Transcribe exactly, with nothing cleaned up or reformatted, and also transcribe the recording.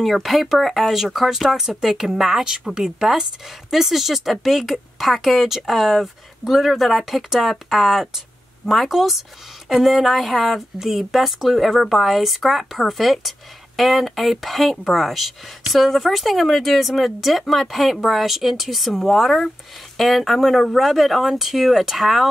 Your paper as your cardstock, so if they can match would be best. This is just a big package of glitter that I picked up at Michael's. And then I have the best glue ever by Scrap Perfect and a paintbrush. So the first thing I'm going to do is I'm going to dip my paintbrush into some water and I'm going to rub it onto a towel.